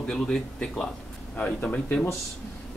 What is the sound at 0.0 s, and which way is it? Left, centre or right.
Speech, centre.